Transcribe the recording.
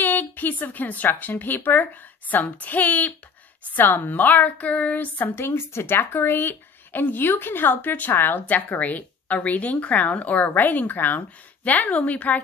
Big piece of construction paper, some tape, some markers, some things to decorate, and you can help your child decorate a reading crown or a writing crown. Then when we practice